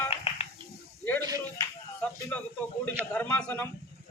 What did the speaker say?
7 సభ్యులతో కూడిన ధర్మాసనం.